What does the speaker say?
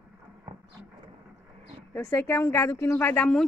Eu sei que é um gado que não vai dar muito.